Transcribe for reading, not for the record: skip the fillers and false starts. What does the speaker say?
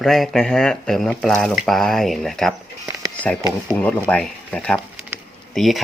แรกนะฮะเติมน้ำปลาลงไปนะครับ ใส่ผงปรุงรสลงไปนะครับ ตีไ